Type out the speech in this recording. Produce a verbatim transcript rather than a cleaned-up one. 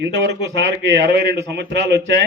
ఇంతవరకు సార్కి అరవై రెండు సంవత్సరాలు వచ్చాయి.